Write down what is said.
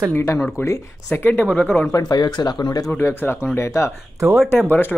ನೀಟಾಗಿ ನೋಡ್ಕೊಳ್ಳಿ. Second time ಬರ್ಬೇಕಾದ್ರೆ 1.5x ಹಾಕೊಂಡು ನೋಡಿ ಅಥವಾ 2x ಹಾಕೊಂಡು ನೋಡಿ, ಆಯಿತಾ? Third time ಬರೋಷ್ಟು.